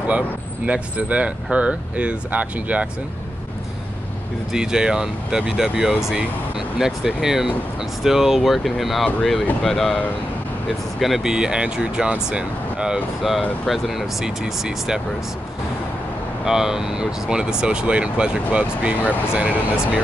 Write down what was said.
Club. Next to that, her is Action Jackson. He's a DJ on WWOZ. Next to him, I'm still working him out really, but it's going to be Andrew Johnson, of president of CTC Steppers, which is one of the social aid and pleasure clubs being represented in this mural.